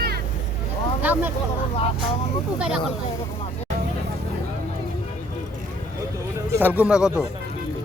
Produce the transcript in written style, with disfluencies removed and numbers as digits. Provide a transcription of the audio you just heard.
চাল কুমড়া কত?